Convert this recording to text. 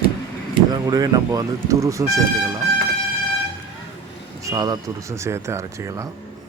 இதான் கூடவே நம்ம வந்து துருசும் சேர்த்துக்கலாம். சாதா துருசும் சேர்த்து அரைச்சிக்கலாம்.